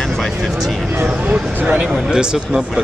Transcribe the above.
10 by 15. 10 на